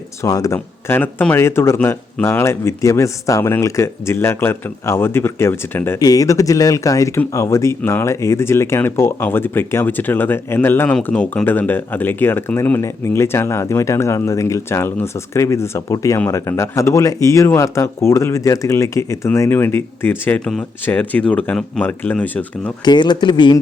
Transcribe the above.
സ്വാഗതം. കനത്ത മഴയെ തുടർന്ന് നാളെ വിദ്യാഭ്യാസ സ്ഥാപനങ്ങൾക്ക് ജില്ലാ കളക്ടർ അവധി പ്രഖ്യാപിച്ചിട്ടുണ്ട്. ഏതൊക്കെ ജില്ലകൾക്കായിരിക്കും അവധി, നാളെ ഏത് ജില്ലയ്ക്കാണ് ഇപ്പോൾ അവധി പ്രഖ്യാപിച്ചിട്ടുള്ളത് എന്നെല്ലാം നമുക്ക് നോക്കേണ്ടതുണ്ട്. അതിലേക്ക് കടക്കുന്നതിന് മുന്നേ നിങ്ങൾ ഈ ചാനൽ ആദ്യമായിട്ടാണ് കാണുന്നതെങ്കിൽ ചാനൽ ഒന്ന് സബ്സ്ക്രൈബ് ചെയ്ത് സപ്പോർട്ട് ചെയ്യാൻ മറക്കണ്ട. അതുപോലെ ഈ ഒരു വാർത്ത കൂടുതൽ വിദ്യാർത്ഥികളിലേക്ക് എത്തുന്നതിന് വേണ്ടി തീർച്ചയായിട്ടും ഒന്ന് ഷെയർ ചെയ്ത് കൊടുക്കാനും മറക്കില്ലെന്ന് വിശ്വസിക്കുന്നു. കേരളത്തിൽ വീണ്ടും.